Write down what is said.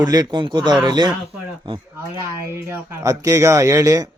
ಗುಡ್ಲಿ ಇಟ್ಕೊಂಡು ಕೂತವ್ರೆ ಇಲ್ಲಿ. ಅದಕ್ಕೆ ಈಗ ಹೇಳಿ.